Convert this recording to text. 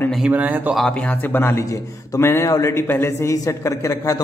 नहीं बनाया है तो आप यहाँ से बना लीजिए। तो मैंने ऑलरेडी पहले से ही सेट करके रखा है। तो